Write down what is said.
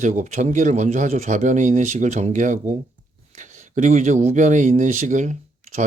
제곱 전개를 먼저 하죠. 좌변에 있는 식을 전개하고 그리고 이제 우변에 있는 식을.